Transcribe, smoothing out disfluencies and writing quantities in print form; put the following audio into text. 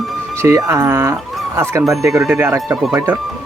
সেই আসকান ভাই ডেকোরেটরের আর একটা প্রোপাইটার।